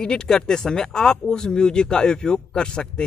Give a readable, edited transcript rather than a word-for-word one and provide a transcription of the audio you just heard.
Edit करते समय आप उस म्यूजिक का उपयोग कर सकते हैं।